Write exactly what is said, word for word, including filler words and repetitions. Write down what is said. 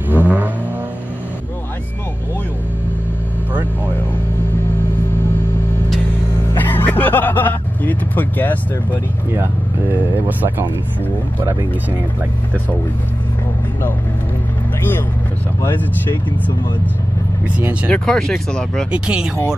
Bro, I smell oil. Burnt oil. You need to put gas there, buddy. Yeah, uh, it was like on full, but I've been using it like this whole week. Oh no. Damn. So. Why is it shaking so much? You see engine? Your car shakes a lot, bro. It can't hold.